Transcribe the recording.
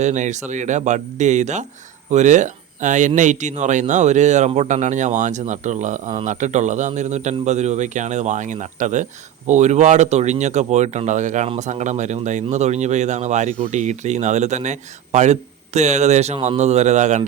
നഴ്സറിയുടെ bud ചെയ്ത ഒരു N80 എന്ന് പറയുന്ന ഒരു റംബൂട്ടാനാണ് ഞാൻ വാങ്ങിച്ച് നട്ടിട്ടുള്ളത്. അന്ന് 250 രൂപയ്ക്കാണ് ഇത് വാങ്ങി നട്ടത്. അപ്പോൾ ഒരുപാട് തൊഴിഞ്ഞൊക്കെ പോയിട്ടുണ്ട്. അതൊക്കെ കാണുമ്പോൾ സങ്കടം വരും. ദാ ഇന്ന് തൊഴിഞ്ഞ് പോയതാണ് വാരിക്കൂട്ടി ഇട്ടിരിക്കുന്നത്. അതിൽ തന്നെ പഴുത്ത് ഏകദേശം വന്നത് വരെ ഇതാ.